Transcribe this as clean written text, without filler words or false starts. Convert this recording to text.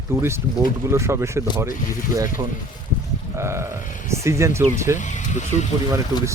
Tourist বোটগুলো সব এসে ধরে, যেহেতু এখন সিজন চলছে, প্রচুর পরিমাণে ট্যুরিস্ট।